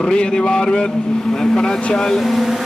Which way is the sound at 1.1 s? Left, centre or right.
Centre.